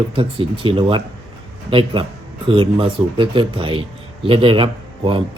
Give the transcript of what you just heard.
กทักษิณชินวัตรได้กลับคืนมาสู่ประเทศไทย และได้รับความ